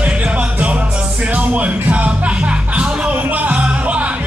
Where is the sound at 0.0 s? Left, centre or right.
Right.